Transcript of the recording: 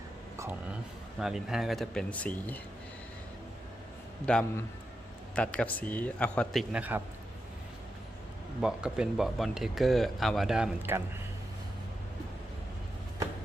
ของมาริน 5 ก็จะเป็นสี ดำ ตัดกับสี Aquatic นะครับ เบาะก็เป็นเบาะ Bontrager Arvada เหมือนกัน